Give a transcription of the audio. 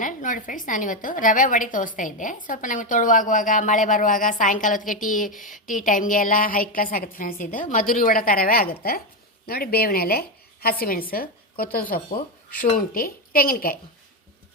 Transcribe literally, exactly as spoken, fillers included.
ನೋಡಿ ಫ್ರೆಂಡ್ಸ್, ನಾನಿವತ್ತು ರವೆ ವಡೆ ತೋರಿಸ್ತಾ ಇದ್ದೆ. ಸ್ವಲ್ಪ ನಮಗೆ ತೊಳುವಾಗುವಾಗ, ಮಳೆ ಬರುವಾಗ, ಸಾಯಂಕಾಲ ಹೊತ್ತಿಗೆ ಟೀ ಟೀ ಟೈಮ್ಗೆ ಎಲ್ಲ ಹೈ ಕ್ಲಾಸ್ ಆಗುತ್ತೆ ಫ್ರೆಂಡ್ಸ್. ಇದು ಮಧುರಿ ವಡೆ ಥರವೇ ಆಗುತ್ತೆ ನೋಡಿ. ಬೇವಿನ ಎಲೆ, ಹಸಿಮೆಣಸು, ಕೊತ್ತಂಬರಿ ಸೊಪ್ಪು, ಶುಂಠಿ, ತೆಂಗಿನಕಾಯಿ.